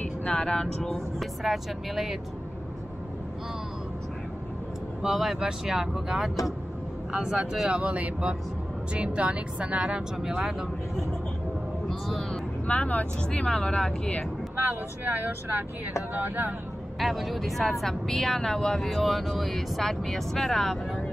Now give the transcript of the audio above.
Narandžu. Srećan mi let. Ovo je baš jako gadno, ali zato je ovo lepo. Gin tonic sa narandžom i ledom. Mama, hoćeš ti malo rakije? Malo ću ja još rakije da dodam. Evo ljudi, sad sam pijana u avionu i sad mi je sve ravno.